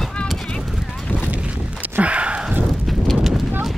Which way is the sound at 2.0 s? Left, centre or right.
Right.